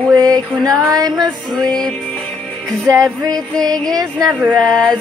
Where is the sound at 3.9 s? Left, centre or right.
Right.